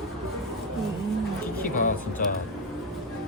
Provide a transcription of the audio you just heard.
키키가 진짜.